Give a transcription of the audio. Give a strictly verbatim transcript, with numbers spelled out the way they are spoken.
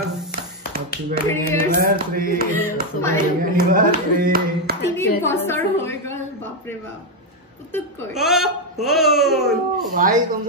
Happy wedding anniversary. Happy wedding anniversary. তিনি বছৰ হৈ গ'ল, বাপৰে বাপ, পুতুককৈ। ভাই।